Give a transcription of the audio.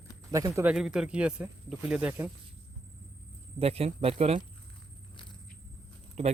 দেখেন তো ব্যাগের ভিতরে কি আছে, একটু খুলে দেখেন, দেখেন, বাইর করেন। একটু।